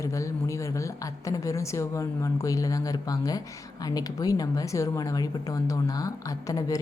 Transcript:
முனிவர்கள் அத்தனை பேரும் சிவபெருமான் கோயிலில் தாங்க இருப்பாங்க. அன்றைக்கி போய் நம்ம சிவபெருமானை வழிபட்டு வந்தோம்னா அத்தனை பேர்.